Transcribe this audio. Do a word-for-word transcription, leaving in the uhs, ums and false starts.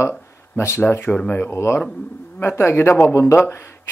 Məsləhət görmək olar. Ümumiyyətlə, əqidə babında.